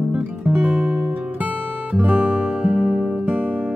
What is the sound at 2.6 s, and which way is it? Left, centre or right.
Music, centre.